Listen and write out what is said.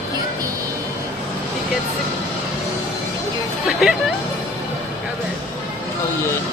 Cutie. Tickets. Security. Grabe. Oh yeah.